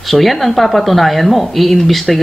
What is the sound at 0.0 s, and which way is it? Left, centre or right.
Speech, centre.